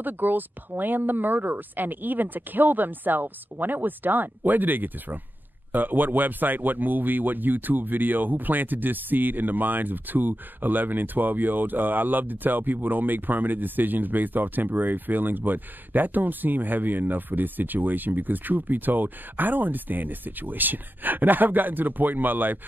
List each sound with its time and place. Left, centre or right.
0.0 s speech: right